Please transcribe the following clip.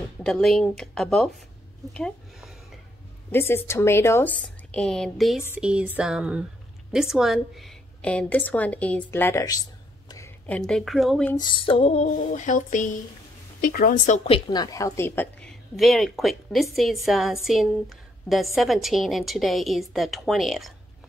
The link above. Okay. This is tomatoes, and this is this one, and this one is lettuce. And they're growing so healthy. They grown so quick, not healthy, but very quick. This is since the 17th, and today is the 20th.